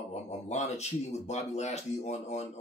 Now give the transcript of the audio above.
Lana cheating with Bobby Lashley on